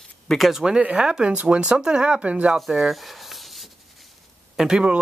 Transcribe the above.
Because when it happens, when something happens out there and people are